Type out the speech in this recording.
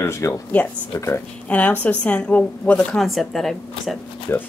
Guild. Yes. Okay. And I also sent, well, the concept that I said. Yes.